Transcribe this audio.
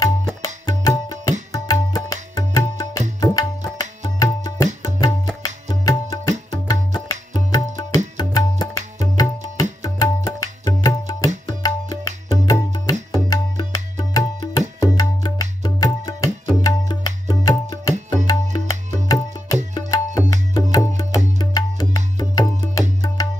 (no speech)